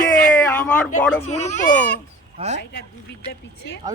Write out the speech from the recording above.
আমার বড় বোনপো। হ্যাঁ?